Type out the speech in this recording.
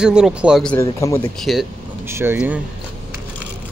These are little plugs that are going to come with the kit. Let me show you.